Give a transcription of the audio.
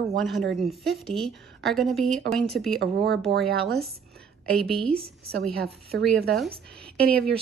150 are going to be Aurora Borealis ABs. So we have 3 of those. Any of your